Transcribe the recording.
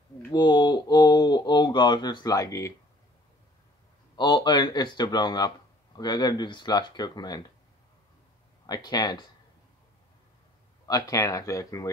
Whoa, oh gosh, it's laggy. Oh, and it's still blowing up. Okay, I gotta do the slash kill command. I can't. I can't actually, I can wait.